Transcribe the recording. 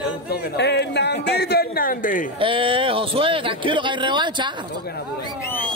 Hernandito Hernández. Josué, tranquilo que hay revancha.